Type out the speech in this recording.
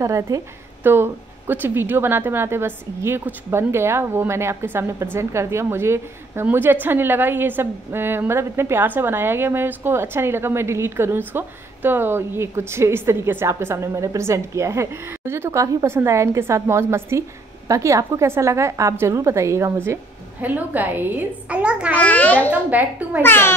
कर रहे थे, तो कुछ वीडियो बनाते बनाते बस ये कुछ बन गया, वो मैंने आपके सामने प्रेजेंट कर दिया। मुझे अच्छा नहीं लगा ये सब, मतलब इतने प्यार से बनाया गया, मैं उसको अच्छा नहीं लगा, मैं डिलीट करूँ उसको, तो ये कुछ इस तरीके से आपके सामने मैंने प्रेजेंट किया है। मुझे तो काफ़ी पसंद आया इनके साथ मौज मस्ती। बाकी आपको कैसा लगा आप ज़रूर बताइएगा मुझे। Hello guys, welcome back to my channel.